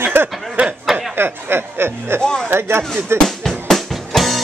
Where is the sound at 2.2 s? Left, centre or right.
Centre.